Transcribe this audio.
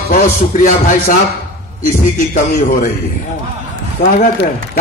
बहुत शुक्रिया भाई साहब, इसी की कमी हो रही है। स्वागत है।